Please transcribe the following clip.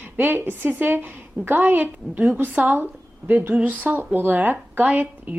Ve size gayet duygusal ve duygusal olarak gayet